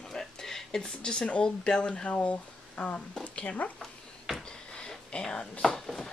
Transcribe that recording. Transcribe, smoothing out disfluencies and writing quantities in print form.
Of it. It's just an old Bell and Howell camera, and